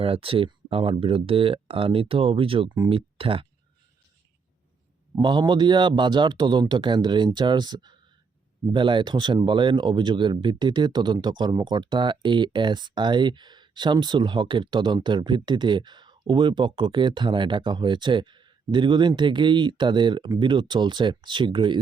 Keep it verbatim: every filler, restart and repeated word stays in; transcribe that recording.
বেড়াচ্ছি। আমার বিরুদ্ধে আনীত অভিযোগ মিথ্যা। মোহাম্মদিয়া বাজার তদন্ত কেন্দ্রের ইনচার্জ বেলায়েত হোসেন বলেন, অভিযোগের ভিত্তিতে তদন্ত কর্মকর্তা এএসআই শামসুল হকের তদন্তের ভিত্তিতে উভয় পক্ষকে থানায় ডাকা হয়েছে। দীর্ঘদিন থেকেই তাদের বিরোধ চলছে। শীঘ্রই।